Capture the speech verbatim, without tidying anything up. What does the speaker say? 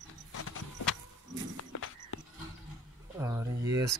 और ये इस,